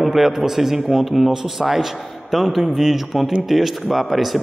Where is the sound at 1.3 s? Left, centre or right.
Centre.